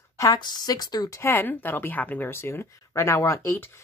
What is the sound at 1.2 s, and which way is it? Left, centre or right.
A woman's voice, left.